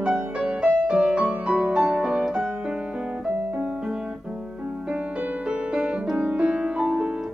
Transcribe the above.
(no speech)